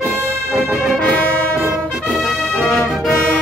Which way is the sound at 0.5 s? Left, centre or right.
Centre.